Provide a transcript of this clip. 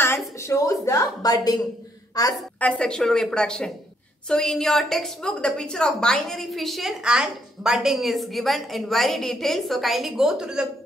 Shows the budding as asexual reproduction. So in your textbook, the picture of binary fission and budding is given in very detail. So kindly go through the